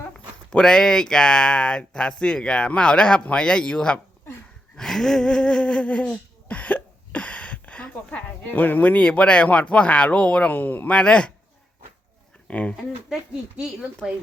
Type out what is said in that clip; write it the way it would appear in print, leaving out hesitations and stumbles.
ผู้ใดกะถ้าซื้อกะมาเอาได้อครับ หอยยายอิ๋วครับ เขาก็ขาย มื้อนี้บ่ได้ฮอดพ่อหาโลบ่ต้องมาเด้อ เออ อันตะกี้จิลงไป